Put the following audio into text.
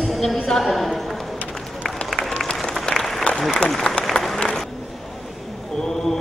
Nafisa Ali.